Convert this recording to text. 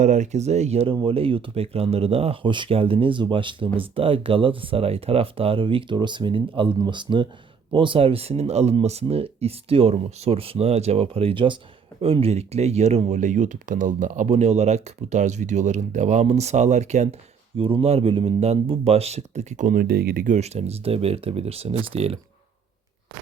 Herkese Yarım Voley YouTube ekranlarına hoş geldiniz. Bu başlığımızda Galatasaray taraftarı Victor Osimhen'in alınmasını, bonservisinin alınmasını istiyor mu sorusuna cevap arayacağız. Öncelikle Yarım Voley YouTube kanalına abone olarak bu tarz videoların devamını sağlarken yorumlar bölümünden bu başlıktaki konuyla ilgili görüşlerinizi de belirtebilirsiniz diyelim.